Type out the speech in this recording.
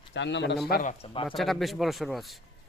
4 নম্বর number. ষাঁড় বাচ্চা। বাচ্চাটা বেশ বড় সড়ো আছে।